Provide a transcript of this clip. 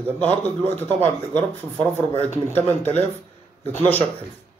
النهارده دلوقتي طبعا الإيجارات في الفرافره بقت من 8000 ل 12000.